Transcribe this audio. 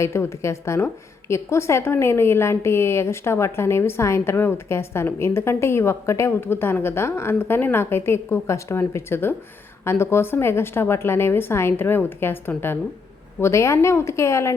అయితే ఉతికేస్తాను. ఎక్కువ శాతం నేను ఇలాంటి ఎగస్ట్రా బట్టలు అనేవి సాయంత్రమే ఉతికేస్తాను. ఎందుకంటే ఈ ఒక్కటే ఉతుకుతాను కదా, అందుకని నాకైతే ఎక్కువ కష్టం అనిపించదు. అందుకోసం ఎగస్ట్రా బట్టలు అనేవి సాయంత్రమే ఉతికేస్తుంటాను. ఉదయాన్నే ఉతికేయాలంటే.